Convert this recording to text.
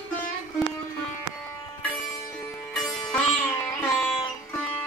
(no speech)